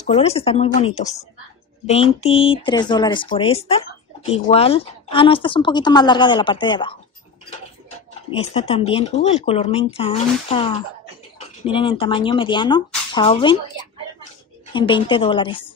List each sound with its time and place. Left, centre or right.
0.0 s speech: left
8.4 s speech: left
14.7 s speech: centre